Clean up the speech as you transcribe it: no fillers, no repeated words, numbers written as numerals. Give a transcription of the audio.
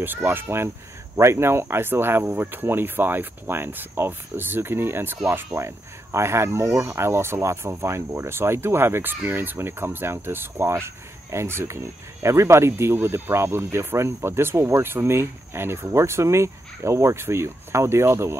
Squash plant. Right now, I still have over 25 plants of zucchini and squash plant. I had more. I lost a lot from Vineborder. So I do have experience when it comes down to squash and zucchini. Everybody deal with the problem different, but this one works for me, and if it works for me, it works for you. Now the other one.